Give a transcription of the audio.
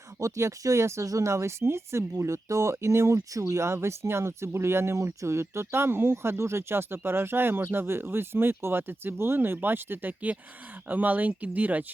От якщо я саджу навесні цибулю, то і не мульчую, а весняну цибулю я не мульчую, то там муха дуже часто поражає, можна висмикувати цибулину і бачити такі маленькі дирочки.